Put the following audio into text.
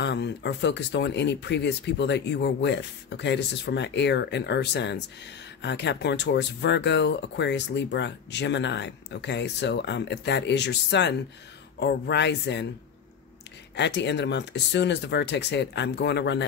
Or focused on any previous people that you were with. Okay, this is for my air and earth signs. Capricorn, Taurus, Virgo, Aquarius, Libra, Gemini. Okay, so if that is your sun or rising at the end of the month, as soon as the vertex hit, I'm going to run that.